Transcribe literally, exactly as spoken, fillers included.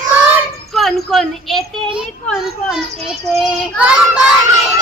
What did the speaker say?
कोण कोण येते आणि कोण कोण येते?